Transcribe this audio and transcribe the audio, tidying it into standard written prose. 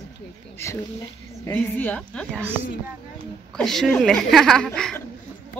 Shule. This year? Huh? Yeah. Kwa shule.